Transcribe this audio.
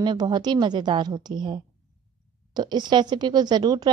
में बहुत ही मज़ेदार होती है। तो इस रेसिपी को ज़रूर ट्राई।